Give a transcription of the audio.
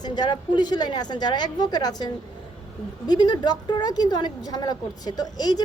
যারা পুলিশের লাইনে আছেন, যারা অ্যাডভোকেট আছেন, বিভিন্ন ডক্টররা কিন্তু অনেক ঝামেলা করছে। তো এই যে।